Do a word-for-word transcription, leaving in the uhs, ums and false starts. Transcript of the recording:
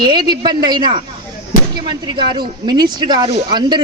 ఏది ఇబ్బంది అయినా ముఖ్యమంత్రి గారు, మినిస్టర్ గారు అందరూ.